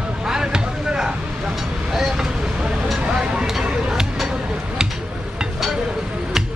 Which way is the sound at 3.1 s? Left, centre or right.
Centre.